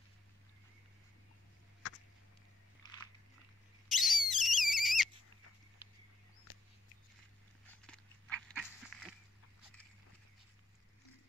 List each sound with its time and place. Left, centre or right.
3.9 s whistle: centre
6.5 s a sound: left
7.8 s dog: centre